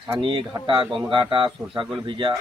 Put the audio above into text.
ছানি, ঘাটা, গমঘাটা, সরষাগোল ভিজা।